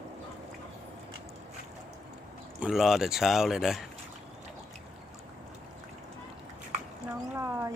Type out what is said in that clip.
มันรอแต่เช้าเลยนะ น้องรอ